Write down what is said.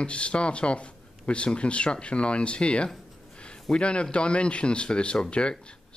To start off with some construction lines here. We don't have dimensions for this object,